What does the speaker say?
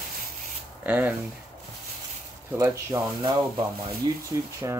And to let y'all know about my YouTube channel.